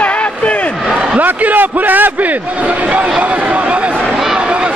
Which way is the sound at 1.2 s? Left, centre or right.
Right.